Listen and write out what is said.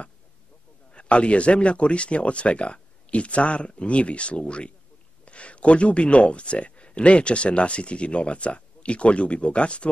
Ali je zemlja korisnija od svega i car njivi služi. Ko ljubi novce, neće se nasititi novaca, i ko ljubi bogatstvo,